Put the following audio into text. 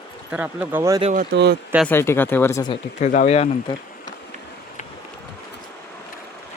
तर आपलं गवळदेव हा तो त्या साईडीक, थंय वरच्या साईडीक, थंय जाऊया नंतर.